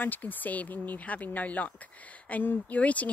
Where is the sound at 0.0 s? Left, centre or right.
Left.